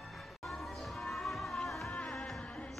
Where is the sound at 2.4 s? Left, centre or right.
Centre.